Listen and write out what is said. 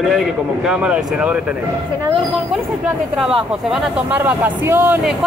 Que como Cámara de Senadores tenemos. Senador, ¿cuál es el plan de trabajo? ¿Se van a tomar vacaciones?